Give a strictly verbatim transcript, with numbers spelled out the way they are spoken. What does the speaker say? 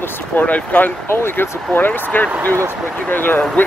The support. I've gotten only good support. I was scared to do this, but you guys are